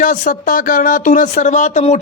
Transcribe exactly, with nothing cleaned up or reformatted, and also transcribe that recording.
सत्ताकारणातून सर्वात मोठी.